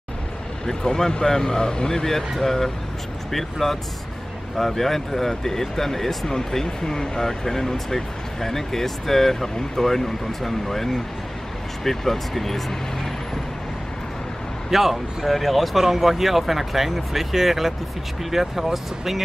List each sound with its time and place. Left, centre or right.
0.7 s speech: centre
2.4 s speech: centre
14.7 s speech: centre